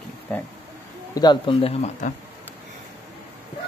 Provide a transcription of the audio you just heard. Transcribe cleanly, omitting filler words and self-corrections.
Thank. Kuidadu pa N derramar, tá?